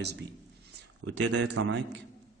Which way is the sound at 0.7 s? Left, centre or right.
Right.